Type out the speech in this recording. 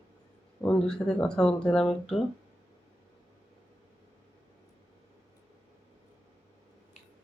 বন্ধুর সাথে কথা বলতে এলাম একটু।